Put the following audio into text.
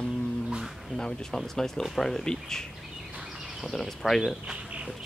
Now we just found this nice little private beach. I don't know if it's private, but just